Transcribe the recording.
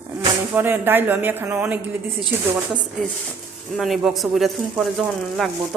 মানে পরে ডাইলও আমি এখানে অনেকগুলি দিছি সিদ্ধ করতে, মানে বক্স বইরা থুম, পরে যখন লাগবো।